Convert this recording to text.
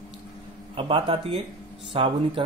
अब बात आती है साबुनीकरण।